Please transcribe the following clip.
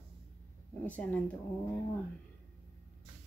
Yung isa nandoon.